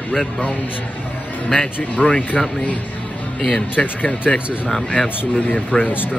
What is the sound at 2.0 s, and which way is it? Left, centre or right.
Speech, left.